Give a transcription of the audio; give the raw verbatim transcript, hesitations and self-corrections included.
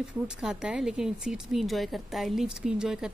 Fruits खाता है लेकिन सीड्स भी इंजॉय करता है, लीव्स भी इंजॉय करता है।